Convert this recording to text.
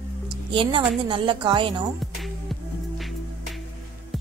எண்ணெய் வந்து நல்லா காயணும்.